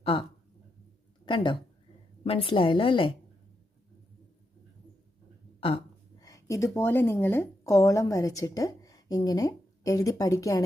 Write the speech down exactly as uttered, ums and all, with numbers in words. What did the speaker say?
ആ. കണ്ടോ? മനസ്സിലായല്ലോ അല്ലേ? ആ, ഇതുപോലെ നിങ്ങൾ കോളം വരച്ചിട്ട് ഇങ്ങനെ എഴുതി പഠിക്കുകയാണെങ്കിൽ.